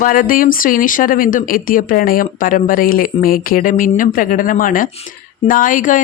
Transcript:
വരദയും ശ്രീനിഷ് അരവിന്ദും എത്തിയ പ്രണയം പരമ്പരയിലെ മേഘയുടെ മിന്നും പ്രകടനമാണ് നായിക.